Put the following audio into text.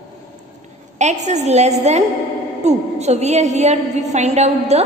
X is less than 2. So we are here, we find out the